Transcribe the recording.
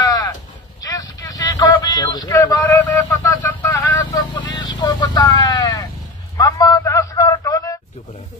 जिस किसी को भी उसके बारे में पता चलता है तो पुलिस को बताएं। मोहम्मद असगर ढोले।